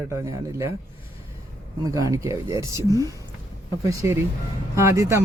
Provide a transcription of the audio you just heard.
കേട്ടോ, ഞാനില്ല, ഒന്ന് കാണിക്കാൻ വിചാരിച്ചു. അപ്പൊ ശരി, ആദ്യത്തെ.